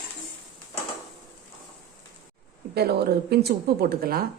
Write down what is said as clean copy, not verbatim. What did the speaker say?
இப்போ இதில் ஒரு பிஞ்சு உப்பு போட்டுக்கலாம்.